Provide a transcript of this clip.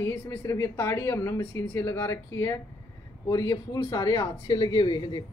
इसमें सिर्फ ये ताड़ी हमने मशीन से लगा रखी है और ये फूल सारे हाथ से लगे हुए हैं। देखो।